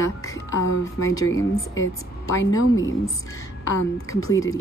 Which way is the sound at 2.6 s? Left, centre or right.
Left.